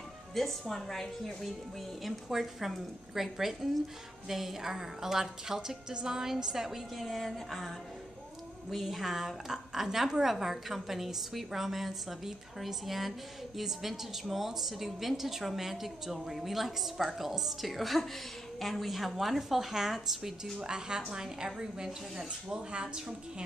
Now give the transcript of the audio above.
This one right here, we import from Great Britain. They are a lot of Celtic designs that we get in. We have a number of our companies, Sweet Romance, La Vie Parisienne, use vintage molds to do vintage romantic jewelry. We like sparkles too. And we have wonderful hats. We do a hat line every winter that's wool hats from Canada.